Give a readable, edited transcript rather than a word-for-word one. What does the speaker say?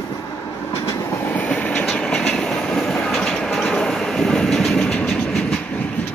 (no speech)